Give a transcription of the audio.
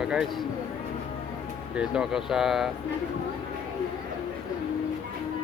Guys, dito ako sa